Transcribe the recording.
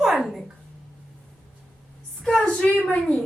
Купальник. Скажи мені.